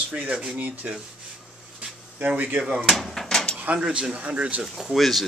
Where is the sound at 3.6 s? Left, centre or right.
Right.